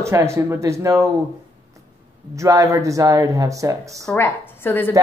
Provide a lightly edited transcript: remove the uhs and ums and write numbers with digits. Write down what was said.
Attraction, but there's no drive or desire to have sex. Correct. So there's a